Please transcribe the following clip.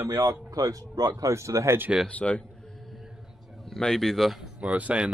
And we are close, right close to the hedge here, so maybe the, well, I was saying.